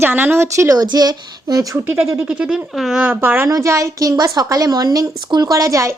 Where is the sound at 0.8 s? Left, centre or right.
Right.